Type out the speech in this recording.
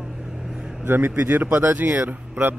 Já me pediram para dar dinheiro, para